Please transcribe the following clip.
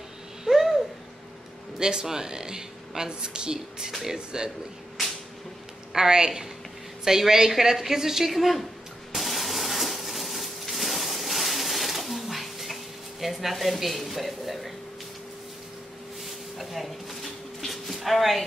Woo! This one. Mine's cute. Theirs is ugly. All right. So you ready to create up the Christmas tree? Come on. White. Yeah, it's not that big, but whatever. Okay. All right.